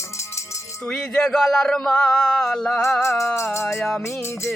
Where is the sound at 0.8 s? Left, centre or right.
Centre.